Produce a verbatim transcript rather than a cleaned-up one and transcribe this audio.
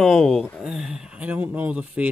No, I don't know the fate.